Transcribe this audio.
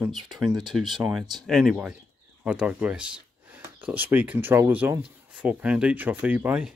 Between the two sides. Anyway, I digress. Got speed controllers on, £4 each off eBay.